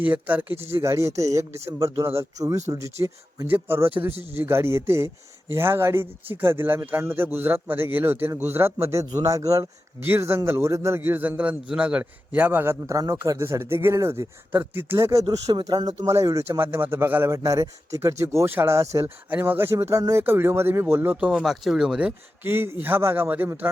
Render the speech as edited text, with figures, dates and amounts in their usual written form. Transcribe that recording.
1 तारखेची जी गाडी येते, 1 डिसेंबर 2024 रोजीची, म्हणजे परवाच्या दिवशी जी गाडी येते, ह्या गाडीची खरेदीला मित्रांनो ते गुजरातमध्ये गेले होते आणि गुजरातमध्ये जुनागड, गीर जंगल, ओरिजिनल गीर जंगल आणि जुनागड या भागात मित्रांनो खरेदीसाठी ते गेलेले होते. तर तिथले काही दृश्य मित्रांनो तुम्हाला व्हिडिओच्या माध्यमातून बघायला भेटणार आहे. तिकडची गोशाळा असेल आणि मगाशी मित्रांनो एका व्हिडिओमध्ये मी बोललो होतो मागच्या व्हिडिओमध्ये की ह्या भागामध्ये मित्रांनो.